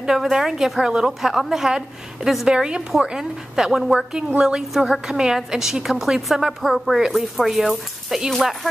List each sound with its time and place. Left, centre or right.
0.0 s a woman's voice: centre